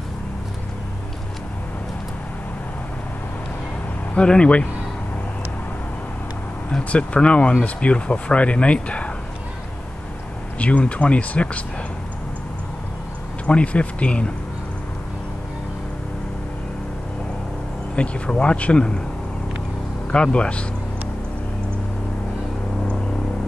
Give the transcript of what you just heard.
But anyway, that's it for now on this beautiful Friday night, June 26th, 2015. Thank you for watching, and God bless.